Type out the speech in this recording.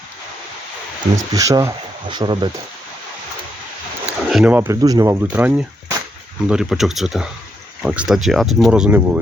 Не спеша, а що робити? Жнива прийдуть, жнива будуть ранні. До ріпачок цвіте. А, кстати, а тут морозу не було.